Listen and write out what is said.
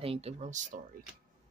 Ain't the real story.